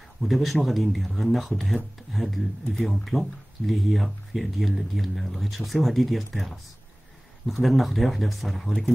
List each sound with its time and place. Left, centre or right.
0.2 s speech: centre